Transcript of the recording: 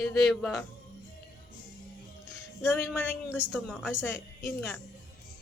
Diba? Gawin mo lang yung gusto mo kasi, yun nga.